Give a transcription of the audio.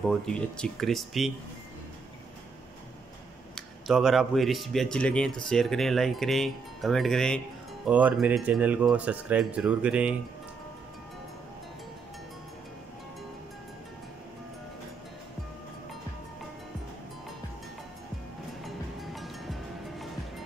बहुत ही अच्छी क्रिस्पी। तो अगर आपको ये रेसिपी अच्छी लगे तो शेयर करें, लाइक करें, कमेंट करें और मेरे चैनल को सब्सक्राइब ज़रूर करें।